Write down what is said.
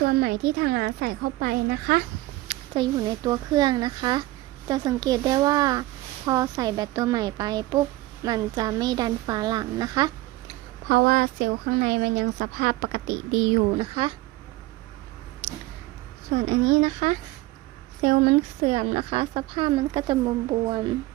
ตัวใหม่ที่ทางร้านใส่เข้าไปนะคะ จะอยู่ในตัวเครื่องนะคะ จะสังเกตได้ว่าพอใส่แบตตัวใหม่ไปปุ๊บ มันจะไม่ดันฝาหลังนะคะ เพราะว่าเซลล์ข้างในมันยังสภาพปกติดีอยู่นะคะ ส่วนอันนี้นะคะ เซลล์มันเสื่อมนะคะ สภาพมันก็จะบวมๆ